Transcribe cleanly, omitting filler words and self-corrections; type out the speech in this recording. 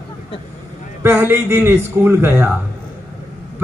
पहले ही दिन स्कूल गया।